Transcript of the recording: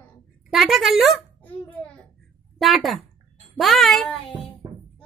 टाटा कर लो, tata bye.